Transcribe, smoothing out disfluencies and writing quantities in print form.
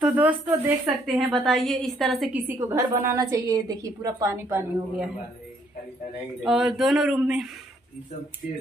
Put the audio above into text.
तो दोस्तों देख सकते हैं, बताइए इस तरह से किसी को घर बनाना चाहिए। देखिए पूरा पानी पानी हो गया है और दोनों रूम में।